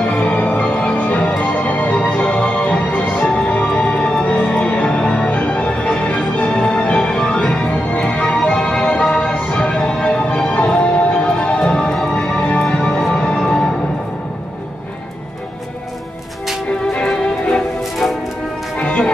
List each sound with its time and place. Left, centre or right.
0.0 s music: left
4.5 s music: left
4.8 s music: centre
11.3 s music: centre
17.1 s music: centre
18.0 s music: centre
18.8 s music: left